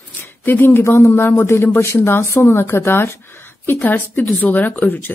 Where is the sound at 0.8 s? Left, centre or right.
Left.